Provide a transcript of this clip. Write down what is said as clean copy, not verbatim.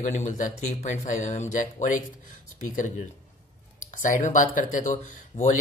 को नहीं मिलता है, 3.5 mm जैक और एक speaker grill. Side में बात करते हैं तो वॉल्यूम।